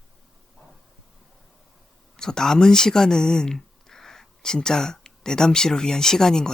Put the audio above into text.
그래서 남은 시간은 진짜 내담 씨를 위한 시간인 거예요.